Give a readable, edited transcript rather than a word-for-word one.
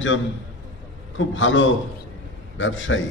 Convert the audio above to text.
একজন খুব ভালো ব্যবসায়ী।